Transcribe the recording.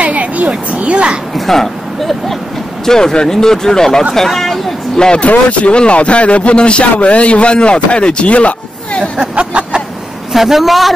你又急了。就是，您都知道，老头喜欢老太太不能瞎闻，一闻老太太急了。他他妈。